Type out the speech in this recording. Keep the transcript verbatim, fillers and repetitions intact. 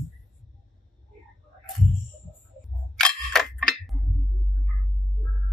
(no speech)